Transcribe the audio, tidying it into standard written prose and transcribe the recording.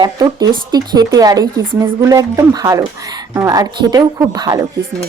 এত টেস্টি খেতে, আর এই কিশমিশগুলো একদম ভালো, আর খেতেও খুব ভালো কিশমিশ।